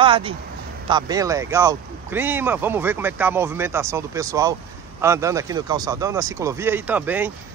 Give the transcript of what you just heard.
Tarde, tá bem legal o clima. Vamos ver como é que tá a movimentação do pessoal andando aqui no calçadão, na ciclovia e também